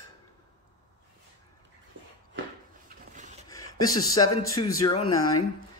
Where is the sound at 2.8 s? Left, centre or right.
Right.